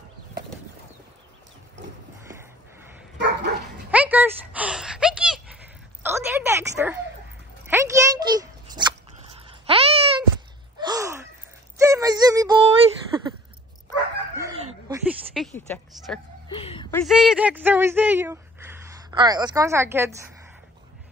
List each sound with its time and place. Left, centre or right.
3.2 s dog: right
3.9 s a sound: centre
10.8 s gasp: centre
11.8 s music: centre
14.6 s dog: centre
15.3 s a sound: centre
17.0 s speech: centre